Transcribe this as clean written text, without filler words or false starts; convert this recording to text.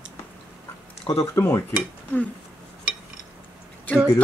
硬くても美味しい。うん。いける。